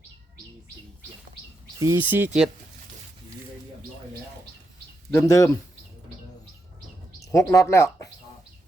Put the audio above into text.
ปี 47 เดิมๆ หกน็อตแล้ว